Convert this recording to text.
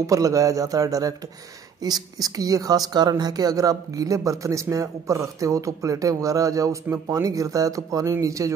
ऊपर लगाया जाता है डायरेक्ट। इसकी ये ख़ास कारण है कि अगर आप गीले बर्तन इसमें ऊपर रखते हो तो प्लेटें वगैरह जब उसमें पानी गिरता है तो पानी नीचे जो।